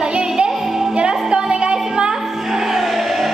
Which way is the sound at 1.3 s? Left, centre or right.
Right.